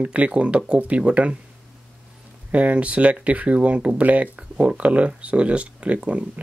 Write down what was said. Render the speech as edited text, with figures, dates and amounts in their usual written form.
Click on the copy button and select if you want to black or color. So just click on.